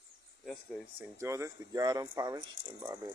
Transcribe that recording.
Yes, the St. Joseph the Garden Parish in Barbados.